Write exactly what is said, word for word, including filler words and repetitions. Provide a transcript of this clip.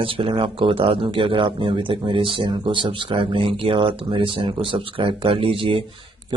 पहले मैं आपको बता दूं कि अगर आपने अभी तक मेरे इस चैनल को सब्सक्राइब नहीं किया हुआ तो मेरे चैनल को सब्सक्राइब कर लीजिए।